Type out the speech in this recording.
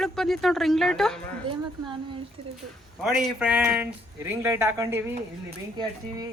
ಬಂದಿತ್ತು ನೋಡ್ರಿ ring light. ಅದೇ ಮತ್ತೆ ನಾನು ಹೇಳ್ತಿರೋದು. ನೋಡಿ friends, ring light ಹಾಕೊಂಡಿವಿ, ಇಲ್ಲಿ ಬೆಂಕಿ ಹಚ್ಚಿವಿ.